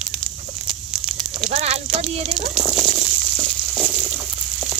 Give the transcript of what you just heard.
এবার আলুটা দিয়ে দেবো।